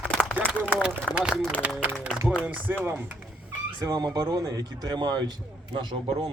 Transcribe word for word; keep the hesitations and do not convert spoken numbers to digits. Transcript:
Дякуємо нашим е, Збройним силам, силам оборони, які тримають нашу оборону.